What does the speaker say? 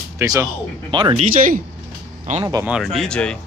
Think so? Modern DJ? I don't know about modern DJ.